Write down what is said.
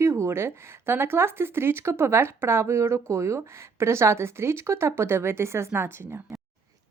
Фігури та накласти стрічку поверх правою рукою, прижати стрічку та подивитися значення.